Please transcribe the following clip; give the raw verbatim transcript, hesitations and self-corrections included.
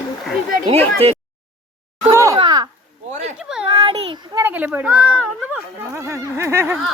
ഇനി വാടി, ഇങ്ങനെയൊക്കെയല്ലേ പേടി.